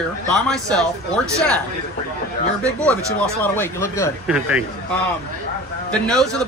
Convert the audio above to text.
By myself or Chad. You're a big boy, but you lost a lot of weight. You look good. Thanks. The nose of the